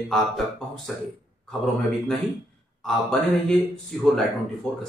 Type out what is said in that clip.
आप तक पहुंच सके। खबरों में अभी इतना ही। आप बने रहिए सीहोर लाइव 24 के।